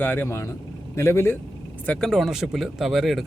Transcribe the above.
കാര്യമാണ്. നിലവിൽ second ഓണർഷിപ്പിൽ Tavera.